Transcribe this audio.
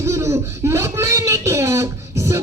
Guru Lokmanya Tilak.